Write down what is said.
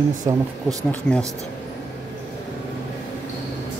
Самых вкусных мест.